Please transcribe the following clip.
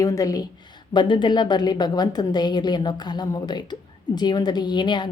ಜೀವನದಲ್ಲಿ ಬಂದದ್ದೆಲ್ಲ ಬರಲಿ, ಭಗವಂತನ ದಯೆ ಇರಲಿ ಅನ್ನೋ ಕಾಲ ಮುಗಿದೋಯ್ತು. ಜೀವನದಲ್ಲಿ ಏನೇ.